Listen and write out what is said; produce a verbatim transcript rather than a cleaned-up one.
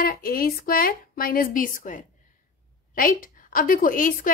A square minus B square, right. अब देखो ए square.